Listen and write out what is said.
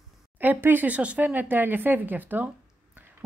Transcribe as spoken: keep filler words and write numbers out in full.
Επίσης, ως φαίνεται, αληθεύει και αυτό.